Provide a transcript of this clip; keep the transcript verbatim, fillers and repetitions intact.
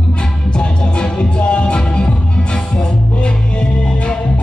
Jah Jah will be coming one day.